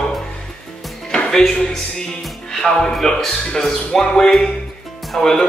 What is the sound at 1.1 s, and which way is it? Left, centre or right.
Music, centre.